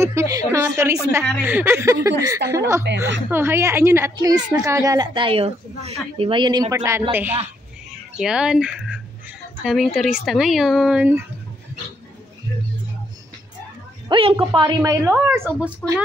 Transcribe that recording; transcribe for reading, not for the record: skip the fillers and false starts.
Mga turista. Itong turistang walang pera. Oh, hayaan nyo na at least nakagala tayo. Diba yun importante. Yan. Daming turista ngayon. Uy, ang kapari, my lords. Ubos ko na.